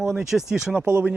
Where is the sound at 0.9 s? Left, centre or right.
Right.